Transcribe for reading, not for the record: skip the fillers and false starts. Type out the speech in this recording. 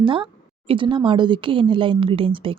ಇದನ್ನು ಮಾಡೋದಕ್ಕೆ ಏನೆಲ್ಲ ಇಂಗ್ರೀಡಿಯೆಂಟ್ಸ್ ಬೇಕು?